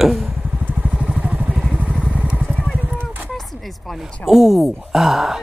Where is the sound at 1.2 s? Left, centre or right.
Right.